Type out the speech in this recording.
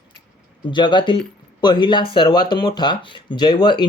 जगातील पहिला सर्वात मोठा जैव.